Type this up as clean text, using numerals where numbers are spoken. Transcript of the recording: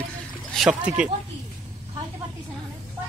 সব থেকে।